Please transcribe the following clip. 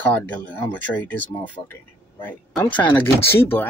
Car dealer. I'm gonna trade this motherfucker in, right? I'm trying to get cheaper.